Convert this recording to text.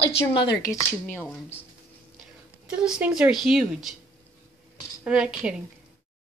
Let your mother get you mealworms. Those things are huge. I'm not kidding.